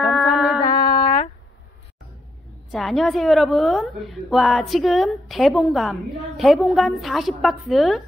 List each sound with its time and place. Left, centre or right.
0.0 s humming: centre
0.8 s a sound: left
2.7 s a woman's voice: centre